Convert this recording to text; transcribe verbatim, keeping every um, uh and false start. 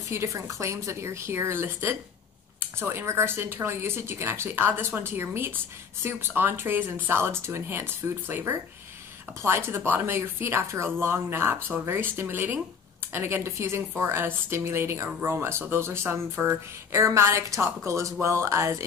A few different claims that are here listed. So in regards to internal usage, you can actually add this one to your meats, soups, entrees, and salads to enhance food flavor. Apply to the bottom of your feet after a long nap, so very stimulating. And again, diffusing for a stimulating aroma. So those are some for aromatic, topical, as well as